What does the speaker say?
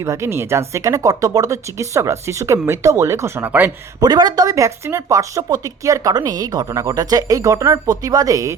বিভাগে নিয়ে যান। সেখানে কর্তব্যরত চিকিৎসকরা শিশুকে মৃত বলে ঘোষণা করেন। পরিবারের দাবি, ভ্যাকসিনের পার্শ্ব প্রতিক্রিয়ার কারণে এই ঘটনা ঘটেছে। এই ঘটনার প্রতিবাদে